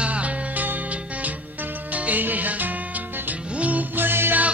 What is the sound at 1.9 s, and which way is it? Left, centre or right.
Music, right.